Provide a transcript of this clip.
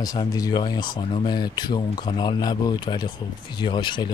مثلا ویدیوهای این خانم توی اون کانال نبود، ولی خب ویدیوهاش خیلی.